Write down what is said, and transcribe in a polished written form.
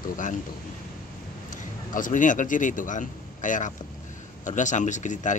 Tuh kan tuh. Kalau seperti ini nggak keciri itu kan, kayak rapet. Harusnya sambil sedikit ditarik.